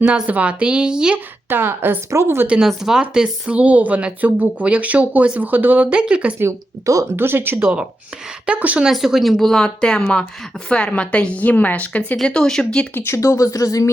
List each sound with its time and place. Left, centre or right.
0.0 s speech: centre
1.5 s speech: right
2.6 s speech: centre
6.8 s speech: right
8.4 s speech: centre
8.9 s a woman's voice: centre
12.1 s a woman's voice: centre
12.9 s speech: left
13.1 s speech: left